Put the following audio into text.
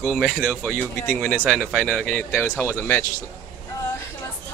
Gold medal for you beating Vanessa in the final. Can you tell us how was the match? It was